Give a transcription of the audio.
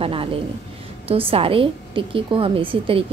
बना लेंगे। तो सारे टिक्की को हम इसी तरीके।